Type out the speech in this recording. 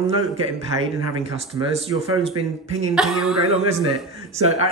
Note of getting paid and having customers, your phone's been pinging, pinging all day long, hasn't it? So.